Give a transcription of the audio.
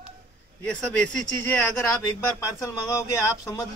ये सब ऐसी चीजें, अगर आप एक बार पार्सल मंगाओगे आप समझ।